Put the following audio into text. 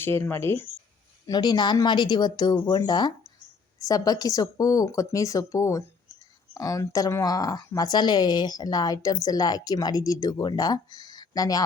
Share ಮಾಡಿ. ನೋಡಿ, ನಾನು ಮಾಡಿದ್ದಿವತ್ತು ಬೋಂಡ. ಸಬ್ಬಕ್ಕಿ ಸೊಪ್ಪು, ಕೊತ್ತಂಬರಿ ಸೊಪ್ಪು, ಒಂಥರ ಮಸಾಲೆ ಎಲ್ಲ ಐಟಮ್ಸ್ ಎಲ್ಲ ಹಾಕಿ ಮಾಡಿದ್ದಿದ್ದು ಬೋಂಡ. ನಾನು ಯಾವ.